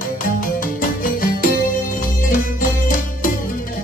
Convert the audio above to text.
(no speech)